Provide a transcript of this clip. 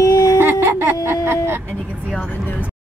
And you can see all the nose.